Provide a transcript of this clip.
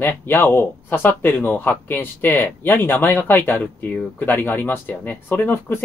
ね、矢を刺さってるのを発見して、矢に名前が書いてあるっていうくだりがありましたよね。それの伏線。